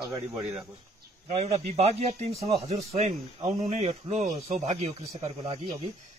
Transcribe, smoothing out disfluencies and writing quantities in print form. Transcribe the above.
अगाडि बढिरहेको छ। र एउटा विभागीय टिमसँग हजुर स्वयं आउनु नै यो ठुलो सौभाग्य हो कृषकहरूको लागि। अघि।